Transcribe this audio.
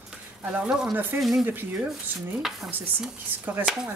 Alors là, on a fait une ligne de pliure, vous vous souvenez, comme ceci, qui correspond à